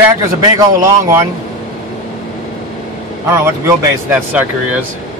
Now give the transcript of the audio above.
Tractor's a big old long one. I don't know what the wheelbase of that sucker is.